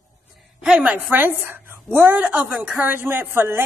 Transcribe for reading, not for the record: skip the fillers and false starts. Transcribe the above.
Hey, my friends, word of encouragement for